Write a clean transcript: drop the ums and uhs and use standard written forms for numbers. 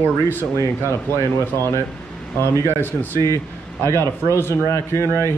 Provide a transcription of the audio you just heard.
More recently and kind of playing with on it. You guys can see I got a frozen raccoon right